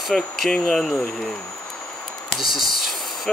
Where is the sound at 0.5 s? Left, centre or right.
Centre.